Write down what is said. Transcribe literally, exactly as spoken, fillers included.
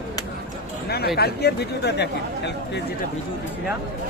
না না, কালকের ভিডিওটা দেখেন, কালকে যেটা ভিডিও দিছিলাম।